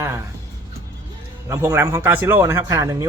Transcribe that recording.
ลำโพงแหลมของกาซิโลนะครับขนาด 1 นิ้ว